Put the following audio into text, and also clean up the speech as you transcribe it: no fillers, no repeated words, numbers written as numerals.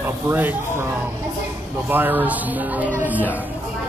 A break from the virus news. Yeah.